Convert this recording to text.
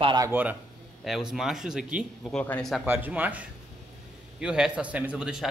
Parar agora os machos aqui, vou colocar nesse aquário de macho. E o resto das fêmeas eu vou deixar